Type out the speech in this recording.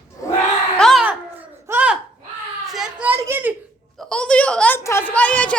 Ha! Ha! Sesler geliyor. Ne oluyor lan? Tazmanya.